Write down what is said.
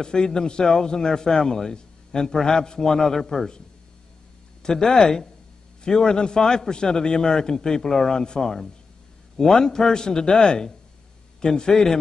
To feed themselves and their families and perhaps one other person. Today, fewer than 5% of the American people are on farms. One person today can feed him.